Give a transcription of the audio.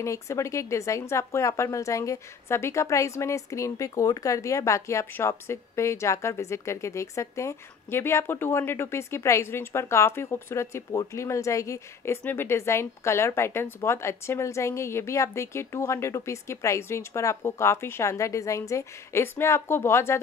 एक से बढ़ के एक डिज़ाइन आपको यहाँ पर मिल जाएंगे। सभी का प्राइस मैंने स्क्रीन पे कोट कर दिया है, बाकी आप शॉप से पे जाकर विजिट करके देख सकते हैं। ये भी आपको 200 रुपीज़ की प्राइस रेंज पर काफ़ी खूबसूरत सी पोटली मिल जाएगी। इसमें भी design colour patterns बहुत अच्छे मिल जाएंगे। ये भी आप देखिए 200 रुपीज़ की प्राइस रेंज पर आपको काफ़ी शानदार डिज़ाइन है। इसमें आपको बहुत ज़्यादा